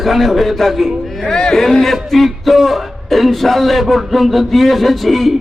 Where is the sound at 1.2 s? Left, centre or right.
Centre.